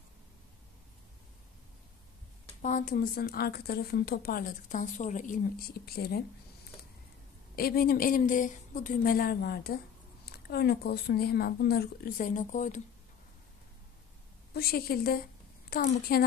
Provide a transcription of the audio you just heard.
Bantımızın arka tarafını toparladıktan sonra ipleri. Benim elimde bu düğmeler vardı. Örnek olsun diye hemen bunları üzerine koydum. Bu şekilde tam bu kenar.